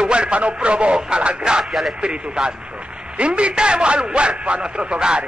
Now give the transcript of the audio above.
Huérfano provoca la gracia del Espíritu Santo. Invitemos al huérfano a nuestros hogares.